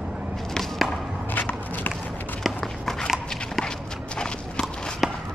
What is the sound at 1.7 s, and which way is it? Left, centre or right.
Run, left.